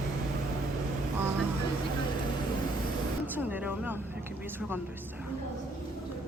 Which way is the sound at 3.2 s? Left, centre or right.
Centre.